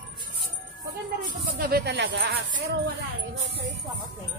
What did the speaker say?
Maganda rito paggabi talaga. Pero wala eh. No choice ka kasi.